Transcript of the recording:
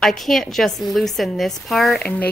I can't just loosen this part and make